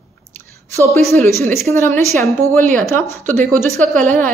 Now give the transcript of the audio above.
सोपी सोल्यूशन, इसके अंदर हमने शैम्पू को लिया था, तो देखो जो इसका कलर आया।